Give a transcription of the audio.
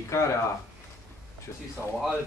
Aplicarea sau alte.